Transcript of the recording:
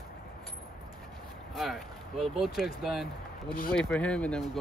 All right, well, the bolt check's done. We'll just wait for him and then we'll go.